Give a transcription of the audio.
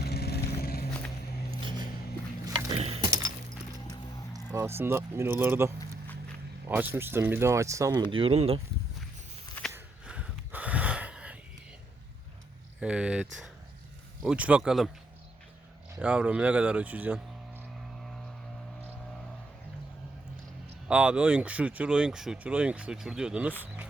Aslında miroları da açmıştım. Bir daha açsam mı diyorum da. Evet. Uç bakalım. Yavrum ne kadar uçacaksın? Abi oyun kuşu uçur, oyun kuşu uçur, oyun kuşu uçur diyordunuz.